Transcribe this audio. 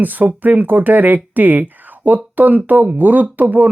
Supreme কোর্টের একটি অত্যন্ত গুরুত্বপূর্ণ।